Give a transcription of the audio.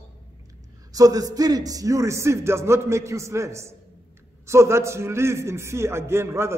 So the spirit you received does not make you slaves, so that you live in fear again. Rather,